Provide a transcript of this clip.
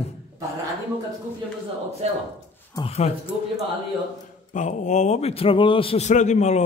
Pa radimo kad skupljamo od sela. Aha. Kad skupljamo, ali od... Pa ovo bi trebalo da se sredi malo.